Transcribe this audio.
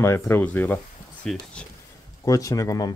Mama je preuzela cvijeće. Ko će nego mama?